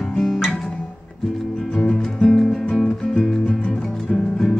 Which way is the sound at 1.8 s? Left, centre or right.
Centre.